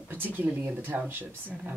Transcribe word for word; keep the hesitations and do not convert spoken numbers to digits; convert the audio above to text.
Particularly in the townships. Mm-hmm.